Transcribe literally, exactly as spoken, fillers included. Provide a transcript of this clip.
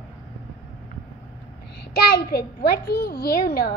Daddy Pig, what do you know?